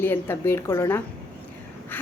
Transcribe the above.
ಅಂತ ಬೇಡ್ಕೊಳ್ಳೋಣ.